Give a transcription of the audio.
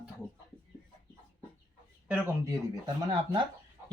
এরকম দিয়ে দিবে। তার মানে আপনার।